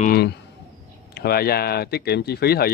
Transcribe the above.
Và tiết kiệm chi phí thời.